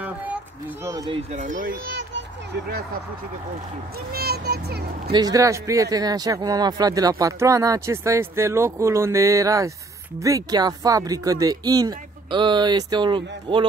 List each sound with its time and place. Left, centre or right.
0.8 s a child's voice: centre; by 2.2 s right
4.1 s a child's voice: right
5.1 s speech: centre